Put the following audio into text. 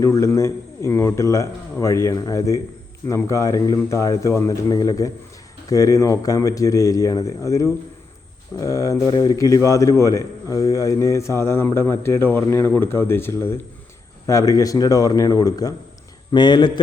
ഉള്ളിൽ നിന്ന് ഇങ്ങോട്ടുള്ള വഴിയാണ്. അതായത് നമുക്ക് ആരെങ്കിലും താഴത്ത് വന്നിട്ടുണ്ടെങ്കിലൊക്കെ കയറി നോക്കാൻ പറ്റിയൊരു ഏരിയയാണത്. അതൊരു എന്താ പറയുക, ഒരു കിളിവാതിൽ പോലെ. അതിന് സാധാ നമ്മുടെ മറ്റേ ഡോറിനെയാണ് കൊടുക്കാൻ ഉദ്ദേശിച്ചിട്ടുള്ളത്. ഫാബ്രിക്കേഷന്റെ ഡോറിനെയാണ് കൊടുക്കുക. മേലത്തെ.